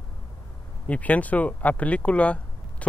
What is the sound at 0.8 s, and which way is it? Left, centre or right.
Speech, centre.